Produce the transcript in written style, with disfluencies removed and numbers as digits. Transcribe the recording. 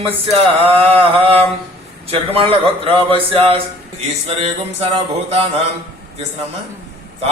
చిరుకమళ్ళ గోత్రోపస్యాస్ ఈశ్వరేగుం సర్వభూతానాం. తీస్తున్నామ్మా.